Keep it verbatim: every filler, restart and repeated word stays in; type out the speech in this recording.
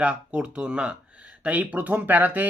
করতো না। তাই এই প্রথম প্যারাতে।